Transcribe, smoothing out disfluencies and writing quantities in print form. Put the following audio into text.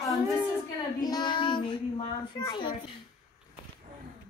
This is going to be handy. Maybe Mom can start.